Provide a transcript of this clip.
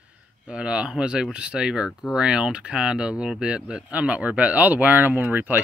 But I was able to save our ground kind of a little bit, but I'm not worried about it. All the wiring I'm going to replace.